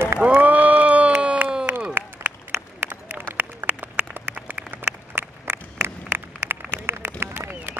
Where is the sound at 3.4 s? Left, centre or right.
Right.